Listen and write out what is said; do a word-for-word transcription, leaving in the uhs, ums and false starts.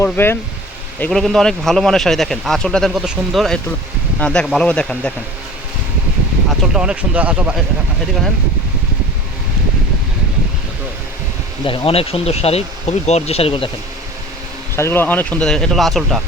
করবেন। এগুলো কিন্তু অনেক ভালো মানের শাড়ি। দেখেন আঁচলটা দেখেন কত সুন্দর, একটু হ্যাঁ দেখ ভালোভাবে দেখেন, দেখেন আঁচলটা অনেক সুন্দর। আঁচল এদিকে দেখেন, দেখেন অনেক সুন্দর শাড়ি, খুবই গর্জিয়াস শাড়িগুলো। দেখেন শাড়িগুলো অনেক সুন্দর। দেখেন এটা হলো আঁচলটা।